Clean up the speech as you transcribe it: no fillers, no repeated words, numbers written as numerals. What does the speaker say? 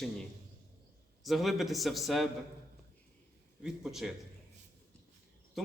Заглибитися в себе, відпочити.